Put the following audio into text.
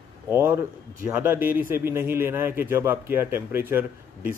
और ज़्यादा देरी से भी नहीं लेना है कि जब आपके यहाँ टेम्परेचर।